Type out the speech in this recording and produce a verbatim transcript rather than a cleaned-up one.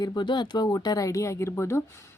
ಆಗಿರ್ಬೋದು ಅಥವಾ voter I D ಆಗಿರ್ಬೋದು.